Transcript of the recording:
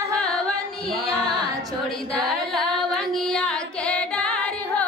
हवनिया, छोड़ी दलवंगिया के डार हो।